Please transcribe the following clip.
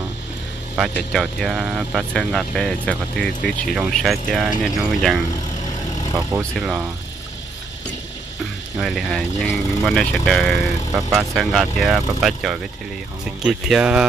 Ba chợ chậu thia ba sơn ngà bé giờ có thứ tứ chỉ rong sai thia nên nu yang có cố xí lò người thì hay nhưng muốn này sẽ đời ba ba sơn ngà thia ba ba chậu với thế li không kì thia.